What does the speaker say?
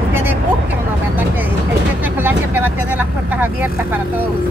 Ustedes búsquenlo, ¿verdad? Que el centro escolar siempre va a tener las puertas abiertas para todos ustedes.